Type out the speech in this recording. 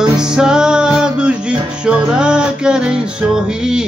Cansados de chorar, querem sorrir.